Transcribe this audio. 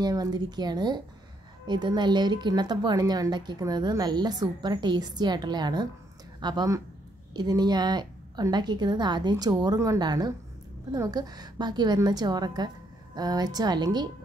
ഞാൻ വന്നിരിക്കുകയാണ്. ഇത് നല്ലൊരു കിണ്ണത്തപ്പമാണ് ഞാൻ ഉണ്ടാക്കിയിരിക്കുന്നത്. നല്ല സൂപ്പർ ടേസ്റ്റി ആയിട്ടുള്ളതാണ്. അപ്പം ഇതിന് ഞാൻ ഉണ്ടാക്കിയിരിക്കുന്നത് ആദ്യം ചോറും കൊണ്ടാണ്. അപ്പം നമുക്ക് ബാക്കി വരുന്ന ചോറൊക്കെ വെച്ചോ അല്ലെങ്കിൽ